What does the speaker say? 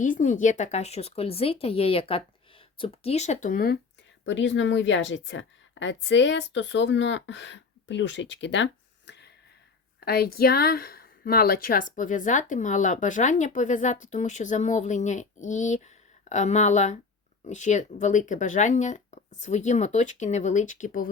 Різні, є така, що скользить, а є яка цупкіша, тому по-різному і в'яжеться. Це стосовно плюшечки. Да? Я мала час пов'язати, мала бажання пов'язати, тому що замовлення, і мала ще велике бажання свої моточки невеличкі.